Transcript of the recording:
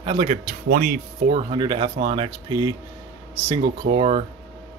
I had like a 2400 Athlon XP, single core.